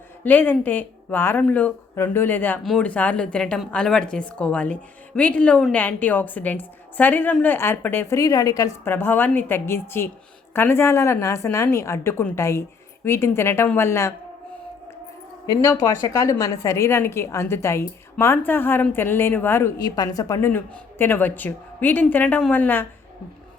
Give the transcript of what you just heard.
లేదంటే వారంలో 2 లేదా 3 సార్లు తినటం అలవాటు చేసుకోవాలి. వీటిలో ఉండే యాంటీ ఆక్సిడెంట్స్ శరీరంలో ఏర్పడే ఫ్రీ రాడికల్స్ ప్రభావాన్ని తగ్గించి కణజాలాల నాశనాన్ని అడ్డుకుంటాయి. వీటిని తినటం వల్ల ఎన్నో పోషకాలు మన శరీరానికి అందుతాయి. మాంసాహారం తినలేని వారు ఈ పనస పండును తినవచ్చు. వీటిని తినటం వల్ల